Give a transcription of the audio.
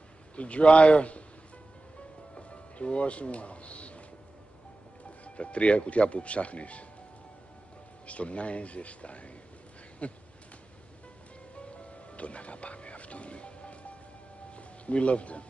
To Dreyer, to Orson Welles. Τα τρία κουτιά που ψάχνεις. Στον Άιζενστάιν. Τον αγαπάμε αυτόν. We loved him.